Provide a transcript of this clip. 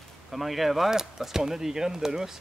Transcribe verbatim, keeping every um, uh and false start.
Comme engrais vert, parce qu'on a des graines de lousse.